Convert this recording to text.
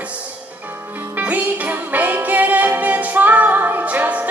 We can make it if we try. Just.